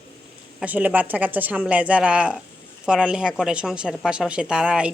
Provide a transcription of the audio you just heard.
আসলে বাচ্চা কাচ্চা সামলায় যারা পড়ালেখা করে সংসারের পাশাপাশি, তারা।